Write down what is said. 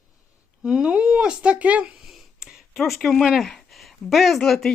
Ну, ось таке. Трошки в мене безлад.